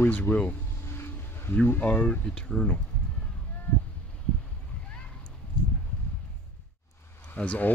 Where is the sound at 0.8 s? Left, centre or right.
Left.